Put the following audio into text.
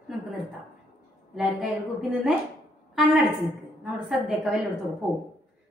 നമുക്ക് നിർത്താം. എല്ലാവരും കൈകൾ കൂപ്പി നിന്ന് കണ്ണടച്ച് നിൽക്കുക. നമ്മുടെ ശ്രദ്ധയൊക്കെ വല്ലയിടത്തൊക്കെ പോകും.